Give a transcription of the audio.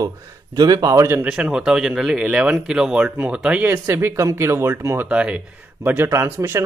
जो भी power generation होता है वो generally 11 kilo volt में होता है या इससे भी कम किलो वोल्ट में होता है। बट जो ट्रांसमिशन